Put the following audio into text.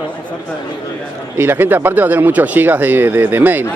Y la gente aparte va a tener muchos gigas de mail.